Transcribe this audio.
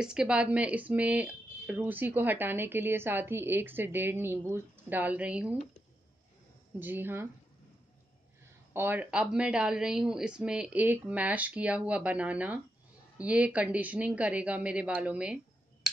इसके बाद मैं इसमें रूसी को हटाने के लिए साथ ही 1 से 1.5 नींबू डाल रही हूँ। जी हाँ, और अब मैं डाल रही हूँ इसमें एक मैश किया हुआ बनाना। ये कंडीशनिंग करेगा मेरे बालों में।